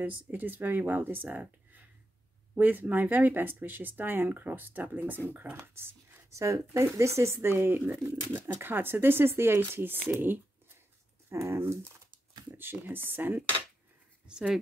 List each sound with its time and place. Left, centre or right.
0.0 s speech: right
2.5 s speech: right
6.3 s speech: right
14.2 s speech: centre